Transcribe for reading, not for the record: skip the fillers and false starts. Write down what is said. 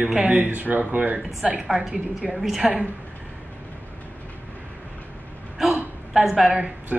With these real quick. It's like R2-D2 every time. Oh, that's better.